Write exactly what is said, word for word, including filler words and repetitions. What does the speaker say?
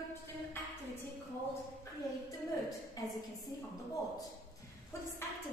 To do an activity called Create the Mood, as you can see on the board. For this activity,